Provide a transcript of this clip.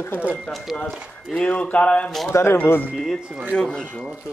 Tá suave. E o cara é monstro. Tá nervoso. Kit, mano, tamo junto.